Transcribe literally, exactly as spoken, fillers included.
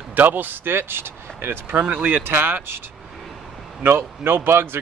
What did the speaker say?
Double stitched, and it's permanently attached. No, no bugs are